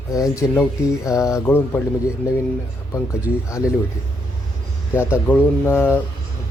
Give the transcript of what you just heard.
यांची नवती गळून पडली, म्हणजे नवीन पंख जी आलेले होते ते आता गळून.